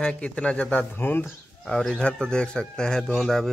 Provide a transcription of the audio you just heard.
है कितना ज़्यादा धुंध, और इधर तो देख सकते हैं धुंध अभी।